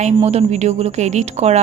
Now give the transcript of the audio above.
Time মতন ভিডিওগুলোকে edit করা।